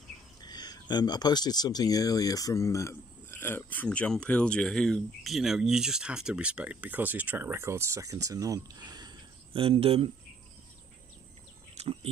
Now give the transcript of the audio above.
I posted something earlier from John Pilger, who, you know, you just have to respect because his track record's second to none. And